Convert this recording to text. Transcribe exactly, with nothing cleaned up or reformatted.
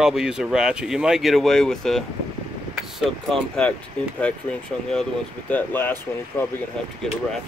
Probably use a ratchet. You might get away with a subcompact impact wrench on the other ones, but that last one you're probably gonna have to get a ratchet.